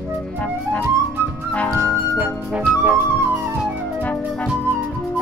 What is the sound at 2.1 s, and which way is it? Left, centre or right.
Music, centre.